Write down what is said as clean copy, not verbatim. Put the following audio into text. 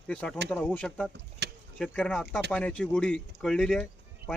ते साठवण तलाव होऊ शकतात. शेतकऱ्यांना आत्ता पाण्याची गोडी कळलेली आहे.